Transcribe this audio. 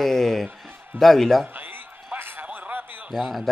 Dávila. ¿Ya?